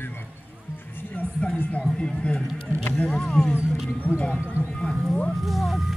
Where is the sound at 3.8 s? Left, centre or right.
Left.